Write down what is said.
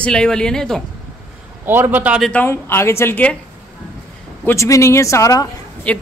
सिलाई वाली है ना तो। और बता देता हूँ आगे चल के, कुछ भी नहीं है सारा एक।